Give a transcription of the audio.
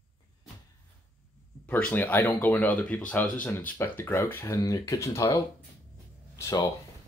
Personally, I don't go into other people's houses and inspect the grout and the kitchen tile. So.